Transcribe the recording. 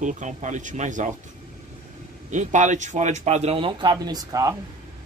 Colocar um pallet mais alto. Um pallet fora de padrão não cabe nesse carro.